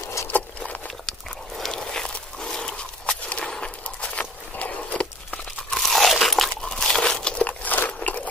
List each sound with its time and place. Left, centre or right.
1.6 s walk: centre
5.7 s crunch: centre; by 8.2 s left